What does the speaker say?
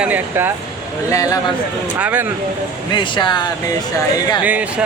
একটা। লায়লা মাজনু। আবেন। নেশা নেশা। নেশা।